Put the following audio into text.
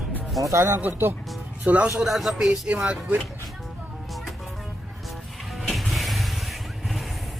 Pangutanan ko dito. So laos ko daan sa PSA mga kagwit.